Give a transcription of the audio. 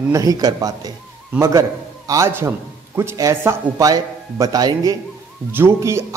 नहीं कर पाते। मगर आज हम कुछ ऐसा उपाय बताएंगे जो कि